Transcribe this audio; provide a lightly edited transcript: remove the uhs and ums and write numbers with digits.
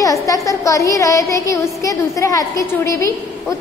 हस्ताक्षर कर ही रहे थे कि उसके दूसरे हाथ की चूड़ी भी।